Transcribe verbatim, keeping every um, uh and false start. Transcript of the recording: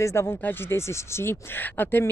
Vezes dá vontade de desistir, até